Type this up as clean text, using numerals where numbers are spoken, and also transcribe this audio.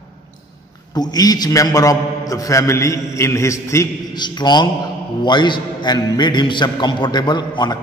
To each member of the family in his thick, strong voice and made himself comfortable on a